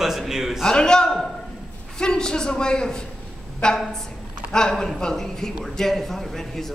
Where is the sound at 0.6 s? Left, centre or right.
Centre.